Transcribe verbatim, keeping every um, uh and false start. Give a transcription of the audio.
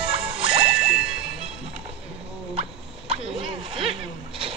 然后。